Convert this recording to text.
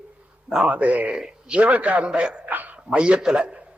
நமது ஜீவகாந்த மையத்துல.